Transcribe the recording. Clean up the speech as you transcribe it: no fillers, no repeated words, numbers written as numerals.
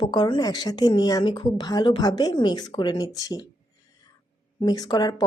উপকরণ একসাথে নিয়ে আমি খুব ভালোভাবে মিক্স করে নিচ্ছি। মিক্স করার পর।